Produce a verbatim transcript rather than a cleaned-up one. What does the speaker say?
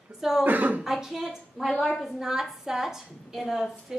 So I can't, my LARP is not set in a